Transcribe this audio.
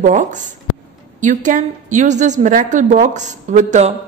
Box. You can use this miracle box with a